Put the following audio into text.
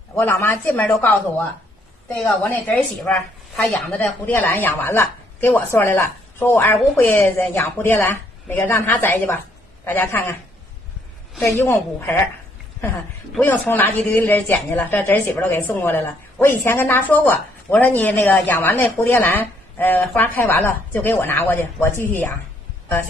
我老妈进门都告诉我，这个我那侄儿媳妇儿她养的这蝴蝶兰养完了，给我说来了，说我二姑会养蝴蝶兰，那个让她摘去吧。大家看看，这一共5盆儿，不用从垃圾堆里捡去了，这侄儿媳妇都给送过来了。我以前跟她说过，我说你那个养完那蝴蝶兰，花开完了就给我拿过去，我继续养。